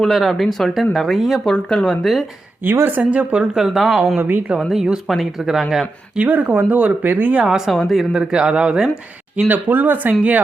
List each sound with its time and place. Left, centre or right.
0.1 s speech: centre
1.7 s speech: centre
2.6 s speech: right
3.0 s speech: right
3.5 s speech: centre
4.2 s speech: right
4.7 s speech: centre
6.1 s speech: right
7.4 s speech: centre
7.8 s speech: centre
8.3 s speech: centre
9.5 s speech: right